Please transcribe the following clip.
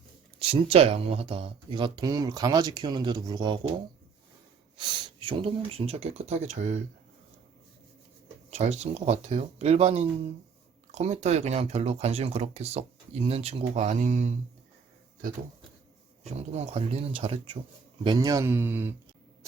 진짜 양호하다. 얘가 동물 강아지 키우는데도 불구하고 이 정도면 진짜 깨끗하게 잘 쓴 것 같아요. 일반인 컴퓨터에 그냥 별로 관심 그렇게 썩 있는 친구가 아닌데도 이 정도면 관리는 잘했죠. 몇 년.